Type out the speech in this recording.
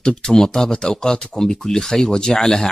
طبتم وطابت أوقاتكم بكل خير وجعلها.